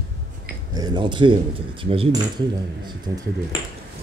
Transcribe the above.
Et l'entrée, t'imagines l'entrée là, cette entrée de.